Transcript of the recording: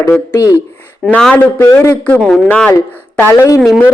படுத்தி 4 பேருக்கு முன்னால் தலை நிமிர்.